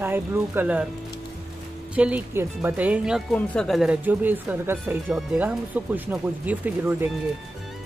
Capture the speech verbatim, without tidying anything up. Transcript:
Sky blue colour. चलिए kids, बताइए यह कौन सा कलर है। जो भी इस कलर का सही जवाब देगा हम उसको कुछ ना कुछ गिफ्ट जरूर देंगे।